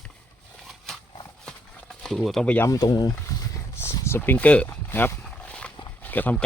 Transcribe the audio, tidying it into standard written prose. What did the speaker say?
ดูต้องไปย้ำตรง สปริงเกอร์นะครับ จะทำ